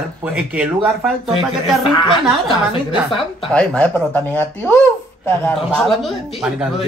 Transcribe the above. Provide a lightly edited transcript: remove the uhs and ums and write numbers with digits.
Pues, ¿qué lugar faltó para que te arrinconara, manita? Se cree santa. Ay, madre, pero también a ti, uff, te agarraron. Estamos hablando de ti. Manita, no de.